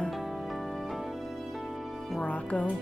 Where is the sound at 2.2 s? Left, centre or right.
Left.